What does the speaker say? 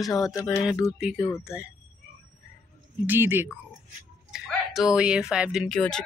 ऐसा होता है पर दूध पी के होता है जी। देखो तो ये 5 दिन की हो चुकी।